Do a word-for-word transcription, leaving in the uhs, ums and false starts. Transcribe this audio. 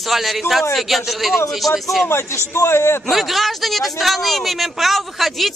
Сексуальной ориентации и гендерной Что вы идентичности. Подумайте, что это? Мы граждане этой страны, мы имеем право выходить.